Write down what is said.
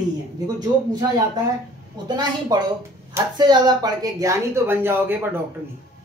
नहीं है। देखो जो पूछा जाता है उतना ही पढ़ो, हद से ज़्यादा पढ़ के ज्ञानी तो बन जाओगे पर डॉक्टर नहीं।